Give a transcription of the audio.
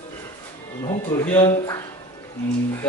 Rawn hawng tur hian.